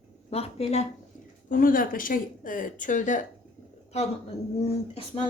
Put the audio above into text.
Bax belə. Bunu da qəşəng çöldə dəsmal.